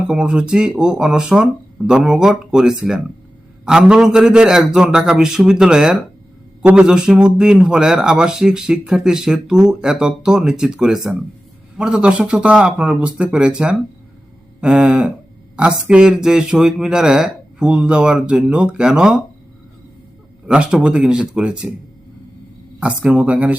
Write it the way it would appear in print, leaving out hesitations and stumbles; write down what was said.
কর্মসূচি ও অনশন ধর্মঘট করেছিলেন। আন্দোলনকারীদের একজন ঢাকা বিশ্ববিদ্যালয়ের কবি জসীমউদ্দীন হলের আবাসিক শিক্ষার্থী সেতু এ তথ্য নিশ্চিত করেছেন। মূলত দর্শক শ্রোতা, আপনারা বুঝতে পেরেছেন আজকের যে শহীদ মিনারে ফুল দেওয়ার জন্য কেন রাষ্ট্রপতিকে নিষেধ করেছে। আজকের মতো এখানে।